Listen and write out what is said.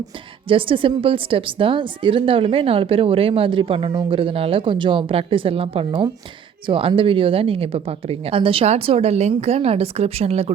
Just simple steps தான் இருந்தாலுமே 4 பேரும் ஒரே மாதிரி பண்ணணுங்கிறதுனால கொஞ்சம் ப்ராக்டிஸ் எல்லாம் பண்ணோம். ஸோ அந்த வீடியோ தான் நீங்கள் இப்போ பார்க்குறீங்க. அந்த ஷார்ட்ஸோட லிங்க்கை நான் டிஸ்கிரிப்ஷனில்.